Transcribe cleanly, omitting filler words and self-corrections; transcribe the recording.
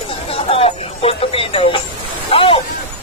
Full to finish. No!